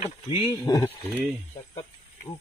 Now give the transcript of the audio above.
Lebih.